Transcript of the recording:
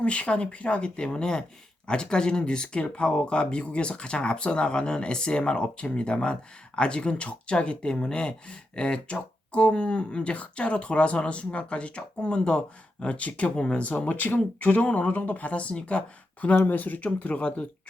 시간이 필요하기 때문에 아직까지는 뉴스케일 파워가 미국에서 가장 앞서 나가는 SMR 업체입니다만 아직은 적자이기 때문에 조금 이제 흑자로 돌아서는 순간까지 조금은 더 지켜보면서 뭐 지금 조정은 어느 정도 받았으니까 분할 매수로 좀 들어가도.